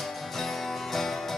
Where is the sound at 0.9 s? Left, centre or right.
Centre.